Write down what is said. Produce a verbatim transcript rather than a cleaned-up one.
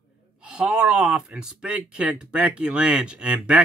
hauled off and spin kicked Becky Lynch, and Becky